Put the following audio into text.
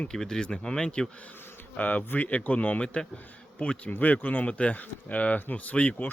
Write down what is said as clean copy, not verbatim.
Від різних моментів. Ви економите, потім ви економите ну, свої кошти.